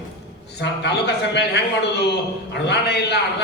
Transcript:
ತಾಲೂಕಾ ಸಮ್ಮೇಳನ ಹೆಂಗ್ ಮಾಡೋದು, ಅನುದಾನ ಇಲ್ಲ, ಅನುದಾನ.